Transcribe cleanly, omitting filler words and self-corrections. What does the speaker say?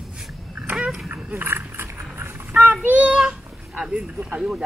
Abi. Abi duduk, abi udah.